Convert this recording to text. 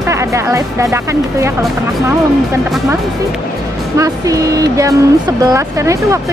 Kita ada live dadakan gitu ya kalau tengah malam, bukan tengah malam sih, masih jam 11 karena itu waktu.